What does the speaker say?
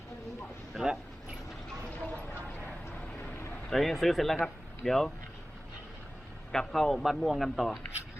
เสร็จแล้ว ตอนนี้ซื้อเสร็จแล้วครับ เดี๋ยว กลับเข้าบ้านม่วงกันต่อ